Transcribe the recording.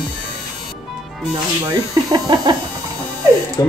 Non, boy.